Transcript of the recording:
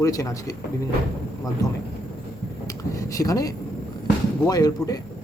করেছেন আজকে বিভিন্ন মাধ্যমে, সেখানে গোয়া এয়ারপোর্টে।